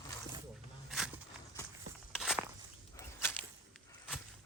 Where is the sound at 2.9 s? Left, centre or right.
Centre.